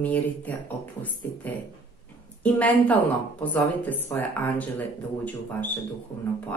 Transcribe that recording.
Umirite, opustite i mentalno pozovite svoje anđele da uđu u vaše duhovno polje.